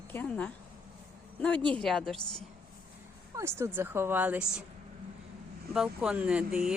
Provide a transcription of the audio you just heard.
На одній грядочці. Ось тут заховались. Балкон не.